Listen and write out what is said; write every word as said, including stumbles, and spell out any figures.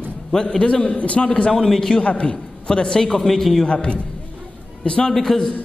Well, it doesn't, it's not because I want to make you happy, for the sake of making you happy. It's not because